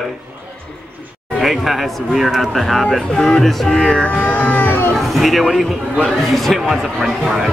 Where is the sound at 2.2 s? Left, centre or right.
Centre.